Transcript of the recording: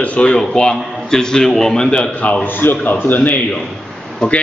所有光，就是我们的考试就考这个内容。OK。